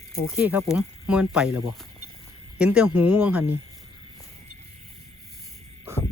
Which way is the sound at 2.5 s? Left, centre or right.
Centre.